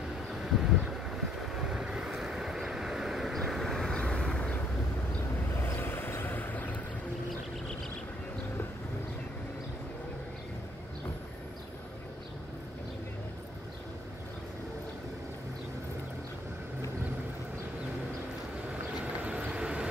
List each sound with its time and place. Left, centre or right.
0.3 s vehicle: centre
5.6 s vehicle: left
19.2 s vehicle: right